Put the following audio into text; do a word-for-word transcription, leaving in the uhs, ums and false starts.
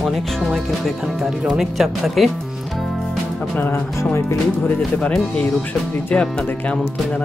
অনেক সময় কিন্তু এখানে গাড়ির অনেক চাপ থাকে। আপনারা সময় পেলেই ঘুরে যেতে পারেন এই রূপসা ব্রিজে। আপনাদেরকে আমন্ত্রণ জানাচ্ছি।